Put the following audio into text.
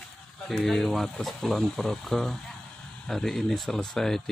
Di Wates Kulon Progo hari ini selesai.